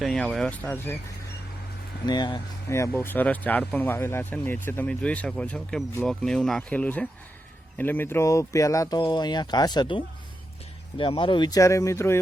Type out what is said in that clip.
અહીંયા વ્યવસ્થા છે અને અહીંયા બહુ સરસ ઝાડ પણ વાવેલા છે. નીચે તમે જોઈ શકો છો કે બ્લોકને એવું નાખેલું છે. એટલે મિત્રો, પહેલાં તો અહીંયા ઘાસ હતું, એટલે અમારો વિચાર એ મિત્રો.